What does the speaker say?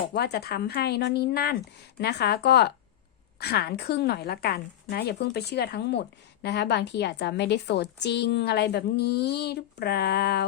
อกว่าจะทำให้โน่นนี่นั่นนะคะ ก็ หารครึ่งหน่อยละกันนะอย่าเพิ่งไปเชื่อทั้งหมดนะคะ บางทีอาจจะไม่ได้โสดจริงอะไรแบบนี้หรือเปล่า